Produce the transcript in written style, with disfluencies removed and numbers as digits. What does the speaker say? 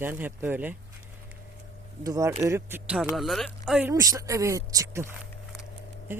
Hep böyle duvar örüp tarlaları ayırmışlar. Evet, çıktım.